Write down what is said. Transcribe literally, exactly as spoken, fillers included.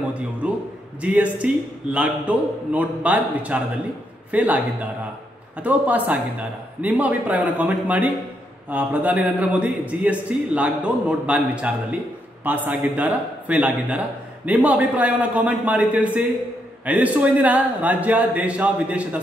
ಮೋದಿಯವರು G S T, lockdown, note ban ವಿಚಾರದಲ್ಲಿ fail ಆಗಿದ್ದಾರಾ ಅಥವಾ ಪಾಸ್ ಆಗಿದ್ದಾರಾ? ನಿಮ್ಮ ಅಭಿಪ್ರಾಯವನ್ನು ಕಾಮೆಂಟ್ ಮಾಡಿ. ಪ್ರಧಾನಿ Narendra Modi G S T, lockdown, note ban ವಿಚಾರದಲ್ಲಿ ಪಾಸ್ ಆಗಿದ್ದಾರಾ, ಫೇಲ್ ಆಗಿದ್ದಾರಾ? ನಿಮ್ಮ ಅಭಿಪ್ರಾಯವನ್ನು ಕಾಮೆಂಟ್ ಮಾಡಿ ತಿಳಿಸಿ. ಇದಿಷ್ಟು ಇಂದಿನ ರಾಜ್ಯ, ದೇಶ, ವಿದೇಶದ.